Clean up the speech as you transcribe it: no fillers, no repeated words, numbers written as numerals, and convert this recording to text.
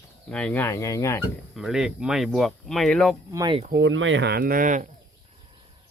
ง่ายง่ายง่ายง่ายเลขไม่บวกไม่ลบไม่คูณไม่หารนะ